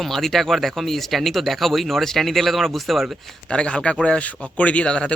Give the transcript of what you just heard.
মাদিটা একবার দেখো, আমি স্ট্যান্ডিং তো দেখাবোই, নরের স্ট্যান্ডিং দেখলে তোমরা বুঝতে পারবে। তার আগে হালকা করে অফ করে দিয়ে দাদার হাতে।